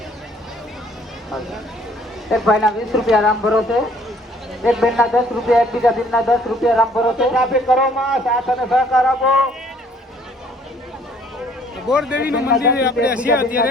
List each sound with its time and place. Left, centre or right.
2.3 s a man's voice: centre
11.9 s a man's voice: centre
12.6 s a man's voice: left
13.1 s a man's voice: centre